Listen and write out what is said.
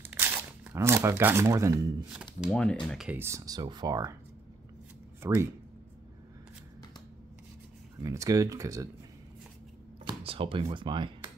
I don't know if I've gotten more than one in a case so far. 3. I mean, it's good because it's helping with my